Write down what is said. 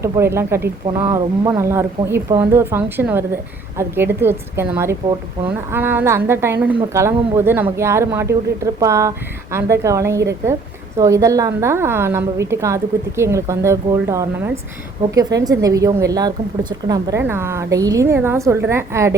புடவையெல்லாம் கட்டிட்டு போனால் ரொம்ப நல்லாயிருக்கும். இப்போ வந்து ஒரு ஃபங்க்ஷன் வருது, அதுக்கு எடுத்து வச்சுருக்கேன் இந்த மாதிரி போட்டு போகணுன்னு. ஆனால் வந்து அந்த டைமில் நம்ம கிளம்பும்போது நமக்கு யார் மாட்டி விட்டுட்ருப்பா, அந்த கவலையும் இருக்குது. ஸோ இதெல்லாம் தான் நம்ம வீட்டு காது குத்திக்கு எங்களுக்கு வந்த gold ornaments. Okay friends, இந்த வீடியோ உங்கள் எல்லாருக்கும் பிடிச்சிருக்குன்னு நம்புகிறேன். நான் டெய்லியும் தான் சொல்கிறேன்.